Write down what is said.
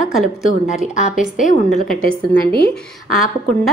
కలుపుతూ ఉండాలి. ఆపేస్తే ఉండలు కట్టేస్తుందండి. ఆపకుండా.